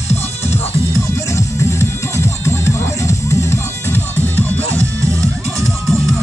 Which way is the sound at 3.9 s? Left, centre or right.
Left.